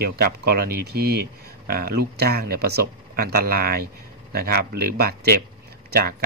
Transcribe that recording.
กี่ยวกับกรณีที่ ลูกจ้างเนี่ยประสบอันตรายนะครับหรือบาดเจ็บจาก